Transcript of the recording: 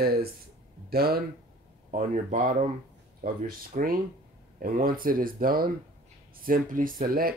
Says done on your bottom of your screen, and once it is done, simply select.